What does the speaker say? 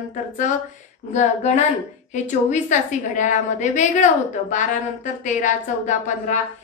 नंतरचं गणन हे 24 तासी घड्याळामध्ये वेगळं होतं. 12 नंतर 13, 14, 15.